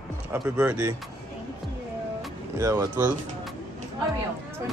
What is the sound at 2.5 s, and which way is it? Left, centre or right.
Speech, centre.